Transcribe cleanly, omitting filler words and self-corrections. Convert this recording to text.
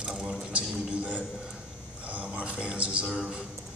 I'm going to continue to do that. Our fans deserve